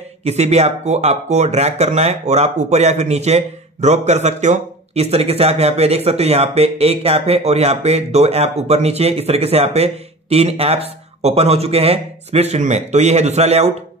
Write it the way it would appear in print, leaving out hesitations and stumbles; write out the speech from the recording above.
किसी भी ऐप को आपको ड्रैग करना है और आप ऊपर या फिर नीचे ड्रॉप कर सकते हो। इस तरीके से आप यहाँ पे देख सकते हो, यहाँ पे एक ऐप है और यहाँ पे दो ऐप ऊपर नीचे। इस तरीके से यहाँ पे तीन ऐप्स ओपन हो चुके हैं स्प्लिट स्क्रीन में। तो ये है दूसरा लेआउट।